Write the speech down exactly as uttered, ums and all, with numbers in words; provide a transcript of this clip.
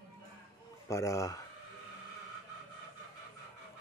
Para.